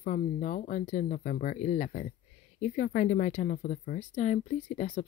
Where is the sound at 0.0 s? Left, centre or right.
Left.